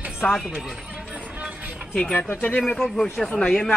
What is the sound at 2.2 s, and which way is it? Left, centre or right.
Speech, left.